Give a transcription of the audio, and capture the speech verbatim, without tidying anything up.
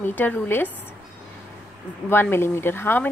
Meter rule is one millimeter. How many?